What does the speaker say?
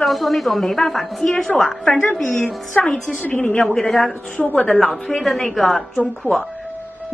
到说那种没办法接受啊。反正比上一期视频里面我给大家说过的老崔的那个中裤。